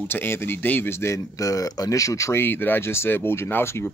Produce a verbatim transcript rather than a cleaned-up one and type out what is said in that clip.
to Anthony Davis, then the initial trade that I just said Wojnarowski